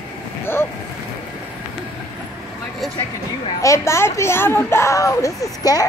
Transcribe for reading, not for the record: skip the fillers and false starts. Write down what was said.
Oh. Might be checking you out. It might be, I don't know. This is scary.